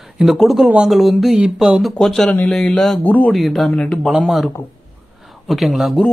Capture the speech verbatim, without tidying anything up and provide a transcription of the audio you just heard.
இந்த கொடுக்கல் வாங்கல் வந்து இப்போ வந்து கோச்சார நிலையில் குருவோடைய டாமினேட் பலமாக இருக்கும். ஓகேங்களா? குரு.